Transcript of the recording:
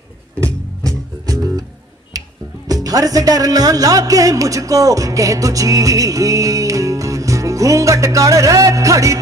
घर से डर ना लागे मुझको कह तुझी, घूंघट कर रे खड़ी।